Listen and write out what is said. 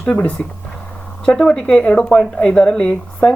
ಬಿಡಿಸಿ. ಚಟುವಟಿಕೆ 2.5ರಲ್ಲಿ.